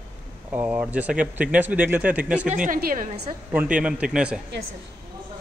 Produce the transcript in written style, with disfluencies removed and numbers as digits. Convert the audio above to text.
और जैसा कि अब थिकनेस भी देख लेते हैं, थिकनेस कितनी? 20 mm है sir. 20 mm thickness है। Yes sir.